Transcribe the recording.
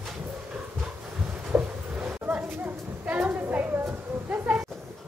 Down this side. This side.